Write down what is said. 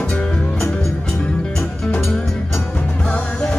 (no speech)